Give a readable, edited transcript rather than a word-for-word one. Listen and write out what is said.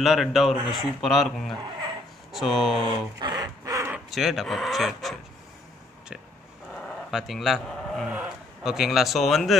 ரெட்டாக வருங்க, சூப்பராக இருக்குங்க. ஸோ சரிடா பாப்பா, சரி சரி சரி, பார்த்தீங்களா? ஓகேங்களா? ஸோ வந்து.